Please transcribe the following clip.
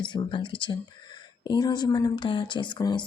Simple kitchen. ఈరోజు మనం తయారు చేసుకునే